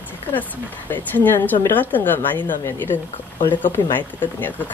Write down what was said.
이제 끓었습니다. 천연 조미료 같은 거 많이 넣으면 이런 원래 거품이 많이 뜨거든요. 그